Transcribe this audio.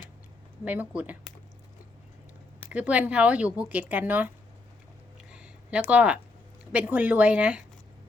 ใบมะกรูดนะ คือเพื่อนเขาอยู่ภูเก็ตกันเนาะ แล้วก็เป็นคนรวยนะ